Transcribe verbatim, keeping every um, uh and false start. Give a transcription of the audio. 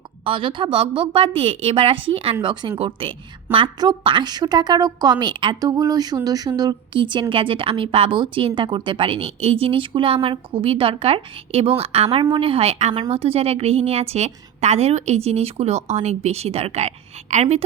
অযথা বকবক বাদ দিয়ে এবার আসি আনবক্সিং করতে। মাত্র পাঁচশো টাকারও কমে এতগুলো সুন্দর সুন্দর কিচেন গ্যাজেট আমি পাবো চিন্তা করতে পারিনি। এই জিনিসগুলো আমার খুবই দরকার এবং আমার মনে হয় আমার মতো যারা গৃহিণী আছে তাদেরও এই জিনিসগুলো অনেক বেশি দরকার। এর ভিতর।